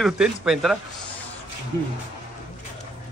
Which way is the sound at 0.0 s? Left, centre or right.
Centre.